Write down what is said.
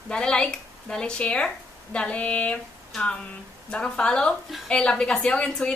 Dale like, dale share, danos follow en la aplicación, en Twitter.